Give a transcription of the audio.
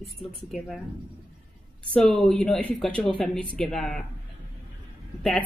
Is still together. So, you know, if you've got your whole family together, that's